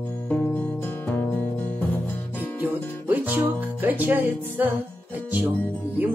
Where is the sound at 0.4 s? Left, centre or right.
Left.